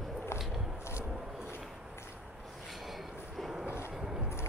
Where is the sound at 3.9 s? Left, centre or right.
Centre.